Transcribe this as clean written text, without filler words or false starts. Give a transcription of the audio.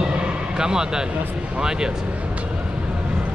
Кому отдали? Молодец.